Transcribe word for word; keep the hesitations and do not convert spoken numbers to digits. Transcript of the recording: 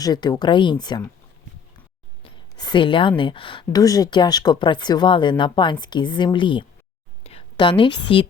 Жити українцям. Селяни дуже тяжко працювали на панській землі. Та не всі.